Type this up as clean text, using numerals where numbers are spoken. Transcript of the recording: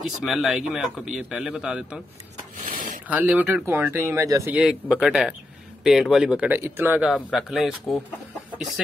की स्मेल आएगी, मैं आपको ये पहले बता देता हूँ। हाँ, लिमिटेड क्वांटिटी में, जैसे ये एक बकेट है, पेंट वाली बकेट है, इतना का आप रख लें इसको, इससे।